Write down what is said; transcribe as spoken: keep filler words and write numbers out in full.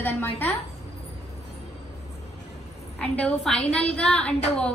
అనమాట. And final గా and.